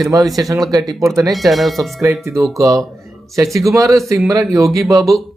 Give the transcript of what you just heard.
Cinema വിശേഷങ്ങൾക്കായിട്ട് ഇപ്പോൾ തന്നെ channel subscribe ചെയ്ത് നോക്കുക. ശശികുമാർ, സിമ്രൻ, യോഗി ബാബു,